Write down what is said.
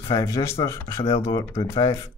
65 gedeeld door 0,5.